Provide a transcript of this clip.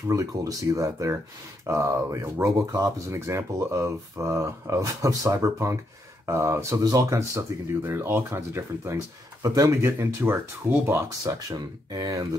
Really cool to see that there. You know, RoboCop is an example of cyberpunk. So there's all kinds of stuff you can do there, all kinds of different things. But then we get into our toolbox section, and the